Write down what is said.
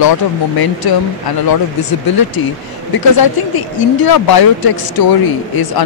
Lot of momentum and a lot of visibility, because I think the India biotech story is